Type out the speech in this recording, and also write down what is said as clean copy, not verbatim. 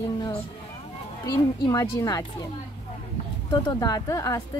Prin imaginație. Totodată, astăzi